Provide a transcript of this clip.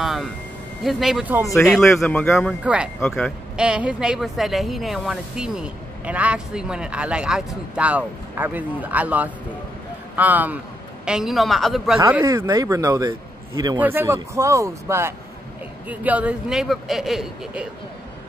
His neighbor told me. So he lives in Montgomery? Correct. Okay. And his neighbor said that he didn't want to see me. And I actually went and I tweaked out. I lost it. And you know, my other brother. How did his neighbor know that he didn't want to see you? Because they were close, but yo, his neighbor.